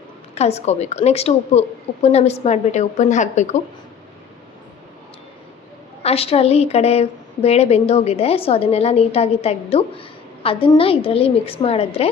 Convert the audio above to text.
ಕಲಿಸ್ಕೋಬೇಕು. Next ಉಪ್ಪನ್ನು miss ಮಾಡಿಬಿಟ್ಟೆ, ಉಪ್ಪನ್ನು ಹಾಕಬೇಕು. ಅಷ್ಟರಲ್ಲಿ ಈ ಕಡೆ ಬೇಳೆ ಬೆಂದೋಗಿದೆ. ಸೊ ಅದನ್ನೆಲ್ಲ ನೀಟಾಗಿ ತೆಗೆದು ಅದನ್ನು ಇದರಲ್ಲಿ ಮಿಕ್ಸ್ ಮಾಡಿದ್ರೆ.